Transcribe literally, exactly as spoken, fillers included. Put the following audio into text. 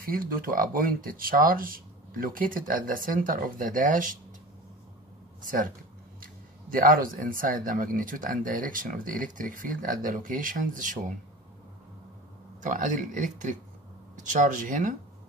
Field due to a point charge located at the center of the dashed circle. The arrows indicate the magnitude and direction of the electric field at the locations shown. طبعا ادي ال electric charge هنا.